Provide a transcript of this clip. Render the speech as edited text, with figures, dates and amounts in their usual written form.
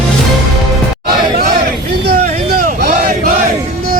Hindu Hindu Hindu.